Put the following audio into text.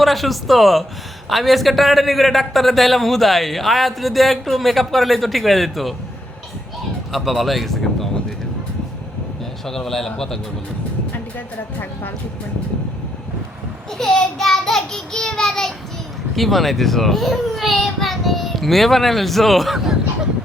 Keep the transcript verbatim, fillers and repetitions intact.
ওরা সুস্থ। আমি আজকে টানাটানি করে ডাক্তারে দিলাম হুদাই, আয়াতরে দিয়ে একটু মেকআপ করালেই তো ঠিক হয়ে যেত। আব্বা ভালো হয়ে গেছে কিন্তু আমাদের। হ্যাঁ, সকালবেলা এলাম, কথা একবার বললাম। আন্টি কয় তোরা থাক, ভালো ঠিক মানে। দাদাকে কি বানাচ্ছি? কি বানাইতেছো? মেয়ে বানাই। মেয়ে বানাই ফেলছো?